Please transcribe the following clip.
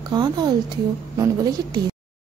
कहाँ डालती हो? उन्होंने बोला ये टेस्ट।